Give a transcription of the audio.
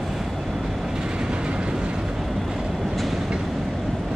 (no speech)